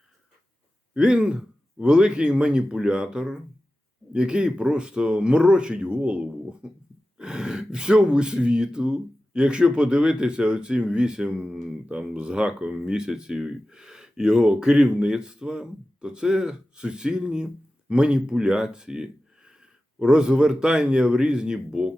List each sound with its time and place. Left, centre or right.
0.9 s speech: centre
11.9 s speech: centre